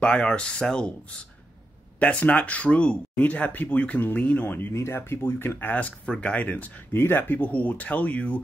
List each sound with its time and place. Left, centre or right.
0.0 s speech: centre
2.0 s speech: centre